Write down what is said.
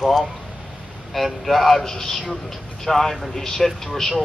Bomb, and I was a student at the time, and he said to us all.